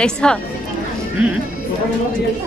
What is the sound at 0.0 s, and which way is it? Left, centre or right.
Speech, centre.